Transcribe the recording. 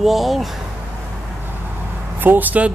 Wall, full stud.